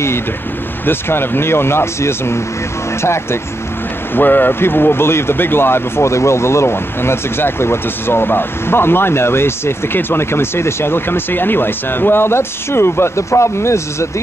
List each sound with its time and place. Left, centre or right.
0.8 s speech: left
4.1 s speech: left